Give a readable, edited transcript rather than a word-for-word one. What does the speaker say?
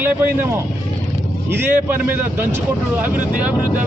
అయిపోయిందేమో. ఇదే పని మీద దంచుకొట్టుడు, అభివృద్ధి అభివృద్ధి.